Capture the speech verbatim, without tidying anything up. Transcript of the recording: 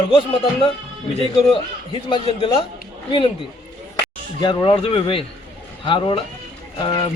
भरघोस मतांना विजयी करू, हीच माझी जनतेला विनंती. ज्या रोडावर तुम्ही उभे, हा रोड.